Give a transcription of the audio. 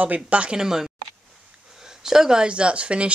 I'll be back in a moment. So guys, that's finished.